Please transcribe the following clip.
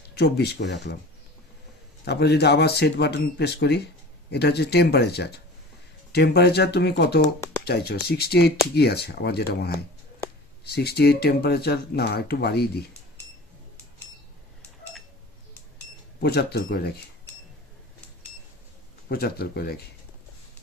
24 করে রাখলাম। তারপরে যদি আবার set button press করি, এটা হচ্ছে টেম্পারেচার। টেম্পারেচার তুমি কত চাইছো? 68 ঠিকই আছে আমার যেটা মনে হয়, 68 টেম্পারেচার, না একটু বাড়িয়ে দিই, 75 করে রাখি, 75 করে রাখি।